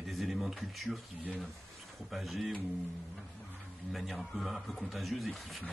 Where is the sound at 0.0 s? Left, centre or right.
Centre.